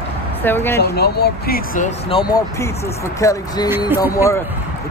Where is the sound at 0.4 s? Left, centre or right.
Centre.